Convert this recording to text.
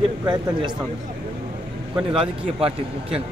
చెప్పి ప్రయత్నం చేస్తూ ఉన్నారు కొన్ని రాజకీయ పార్టీలు ముఖ్యంగా.